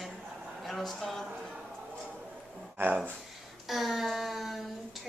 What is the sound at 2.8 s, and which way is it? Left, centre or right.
Speech, right.